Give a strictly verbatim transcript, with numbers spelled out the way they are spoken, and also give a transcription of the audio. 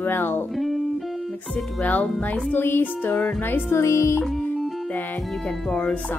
Well. Mix it well nicely, stir nicely. Then you can pour some.